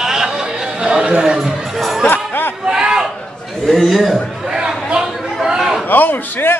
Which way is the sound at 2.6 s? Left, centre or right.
Centre.